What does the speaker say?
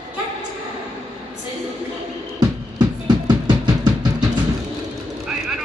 キャッチャー鶴岡。